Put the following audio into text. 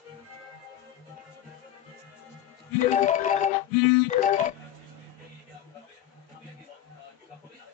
(no speech)